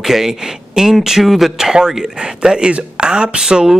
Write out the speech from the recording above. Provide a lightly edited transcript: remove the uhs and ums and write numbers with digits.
Okay, into the target. That is absolutely.